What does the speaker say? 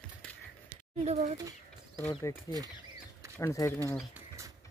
और देखिए and side में।